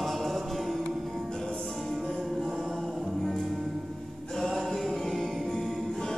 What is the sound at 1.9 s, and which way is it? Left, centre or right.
Music, centre.